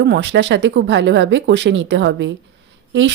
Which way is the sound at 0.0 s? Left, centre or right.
Right.